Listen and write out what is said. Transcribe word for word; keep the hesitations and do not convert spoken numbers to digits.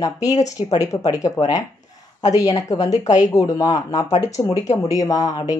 நான் பிஹெச்டி படிப்பு படிக்க போகிறேன். அது எனக்கு வந்து கைகூடுமா? நான் படித்து முடிக்க முடியுமா? அப்படிங்.